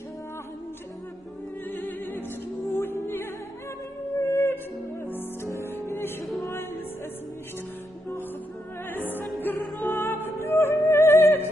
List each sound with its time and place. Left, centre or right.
1.7 s music: left
5.5 s music: left
8.9 s opera: left
9.4 s music: left